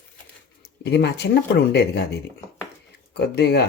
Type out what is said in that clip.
ఇది మా చిన్నప్పుడు ఉండేది కాదు. ఇది కొద్దిగా.